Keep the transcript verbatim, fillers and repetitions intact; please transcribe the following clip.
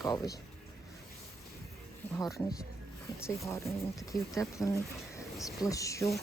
Цікавий. Гарний. Цей гарний, він такий утеплений, з плащом.